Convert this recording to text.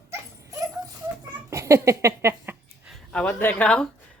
আবার দেখাও।